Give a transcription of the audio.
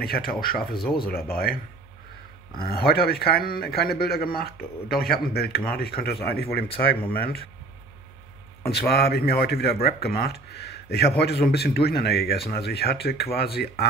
Ich hatte auch scharfe Soße dabei. Heute habe ich keine Bilder gemacht. Doch, ich habe ein Bild gemacht. Ich könnte das eigentlich wohl eben zeigen. Moment. Und zwar habe ich mir heute wieder Wrap gemacht. Ich habe heute so ein bisschen durcheinander gegessen. Also ich hatte quasi